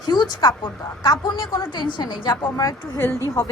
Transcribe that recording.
Huge কাপড় দেওয়া, কাপড় নিয়ে কোনো টেনশন নেই যে আপু আমরা একটু হেলদি হবে।